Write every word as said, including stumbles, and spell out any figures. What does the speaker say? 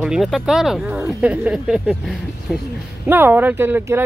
Gasolina está cara. No, ahora el que le quiera.